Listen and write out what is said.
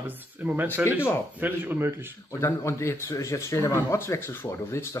Das ist im Moment völlig unmöglich. Und jetzt stell dir mal einen Ortswechsel vor. Du willst